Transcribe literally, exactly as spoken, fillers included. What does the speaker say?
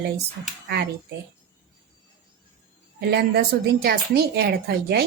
લઈશું આ રીતે, એટલે અંદર સુધી ચાસણી એડ થઈ જાય.